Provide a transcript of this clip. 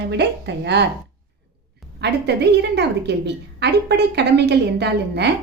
விடை தயார். அடுத்தது இரண்டாவது கேள்வி. அடிப்படை கடமைகள் என்றால் என்ன?